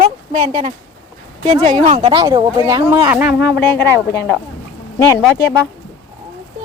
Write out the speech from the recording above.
แม่นจ้ะนะ เปลี่ยนเสื้ออยู่ห้องก็ได้ดอก บ่เป็นหยัง เมืออาบน้ำเฮามื้อแลงก็ได้ บ่เป็นหยังดอก แน่นบ่ เจ็บบ่?